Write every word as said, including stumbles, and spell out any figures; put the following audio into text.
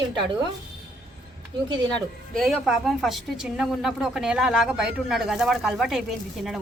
తింటాడు, యూకి తినడు. రేయో పాపం ఫస్ట్ చిన్నగా ఉన్నప్పుడు ఒక నెల అలాగా బయట ఉన్నాడు కదా, వాడికి అలవాటు అయిపోయింది తినడం.